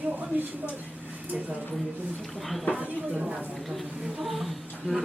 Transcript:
제가 몸이 좀 섭섭하다고.